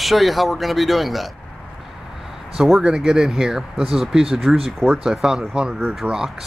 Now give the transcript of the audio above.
Show you how we're going to be doing that. So we're going to get in here. This is a piece of Druzy quartz I found at Haunted Ridge Rocks.